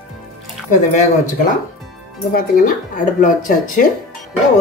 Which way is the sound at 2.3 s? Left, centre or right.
Left.